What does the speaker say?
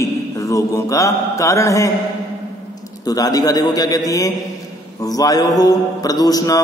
रोगों का कारण है। तो राधिका देखो क्या कहती है, वायोः प्रदूषण।